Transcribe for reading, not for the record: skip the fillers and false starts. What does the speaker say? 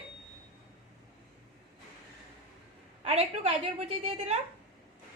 আর একটু গাজর কুচি দিয়ে দিলাম।